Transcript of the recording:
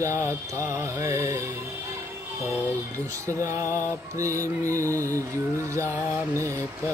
जाता है और दूसरा प्रेमी जुड़ जाने पर।